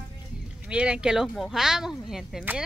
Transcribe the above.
Miren que los mojamos, mi gente, miren.